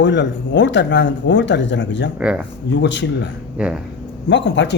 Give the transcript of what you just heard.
5일날, 5월달에 나는 5월달이잖아, 그죠? 예. 6월 7일날. 예. 그만큼 발전.